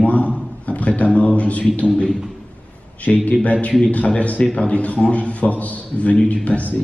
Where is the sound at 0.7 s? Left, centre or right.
Left.